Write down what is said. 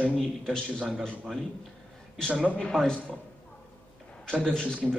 I też się zaangażowali. I szanowni Państwo, przede wszystkim